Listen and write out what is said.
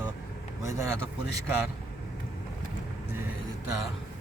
Weather এত পরিষ্কার যে যেটা।